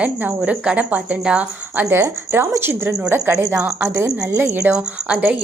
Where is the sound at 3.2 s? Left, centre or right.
Right.